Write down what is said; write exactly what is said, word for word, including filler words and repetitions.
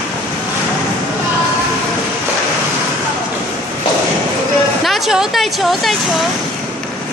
拿球，带球，带球。